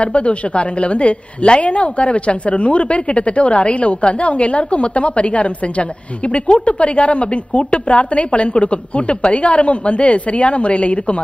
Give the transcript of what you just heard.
சர்பதோஷக்காரங்களை வந்து லயனா உட்கார வச்சாங்க சார். 100 பேர் கிட்டத்தட்ட ஒரு அறையில உட்கார்ந்து அவங்க எல்லாருக்கும் மொத்தமா பரிகாரம் செஞ்சாங்க. இப்படி கூட்டு பரிகாரம் அப்படின்னு கூட்டு பிரார்த்தனை பலன் கொடுக்கும், கூட்டு பரிகாரமும் வந்து சரியான முறையில இருக்குமா?